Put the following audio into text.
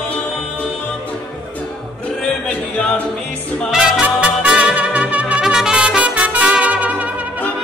Remediar mis males.